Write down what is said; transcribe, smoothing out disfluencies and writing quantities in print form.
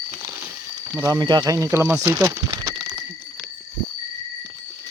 Maraming kakainin kalamansi ito.